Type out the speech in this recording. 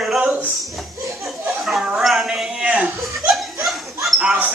Us running. I